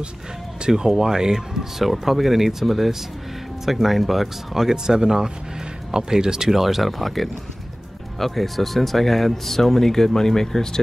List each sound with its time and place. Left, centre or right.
0.7 s speech: right
1.9 s speech: centre
4.6 s speech: right
6.5 s speech: centre